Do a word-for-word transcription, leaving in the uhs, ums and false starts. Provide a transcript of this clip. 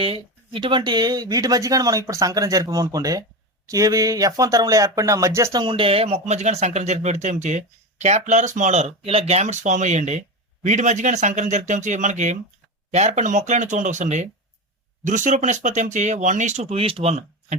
ఇటువంటి వీటి మధ్య కానీ మనం ఇప్పుడు సంకరణం జరిపామనుకోండి, ఏవి ఎఫ్ వన్ తరంలో ఏర్పడిన మధ్యస్థంగా ఉండే మొక్క మధ్య కానీ సంకరణం జరిపి పెడితే ఏమిటి, capital are small are ఇలా గ్యామెట్స్ ఫామ్ అయ్యండి. వీటి మధ్య కానీ సంకరణం జరిపితే ఏమిటి, మనకి ఏర్పడిన మొక్కలైన చూడండి ఒకసారి. దృశ్యరూప నిష్పత్తి ఏమిటి, one is to two is to one.